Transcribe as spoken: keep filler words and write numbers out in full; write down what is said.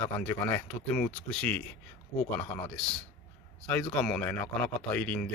感じがね、とても美しい豪華な花です。サイズ感もね、なかなか大輪で。